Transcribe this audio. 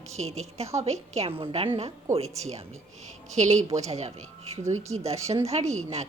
খেয়ে দেখতে হবে কেমন রান্না করেছি আমি, খেলেই বোঝা যাবে শুধুই কি দর্শনধারী না।